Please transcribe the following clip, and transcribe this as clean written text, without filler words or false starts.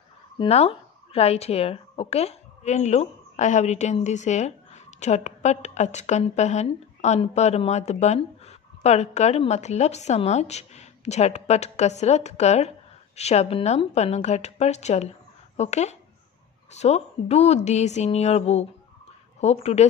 Now write here, okay? Look, I have written this here. झटपट अचकन पहन, अनपढ़ मत बन, पढ़कर मतलब समझ, झटपट कसरत कर, शबनम पनघट पर चल। Okay, so do this in your book. Hope today.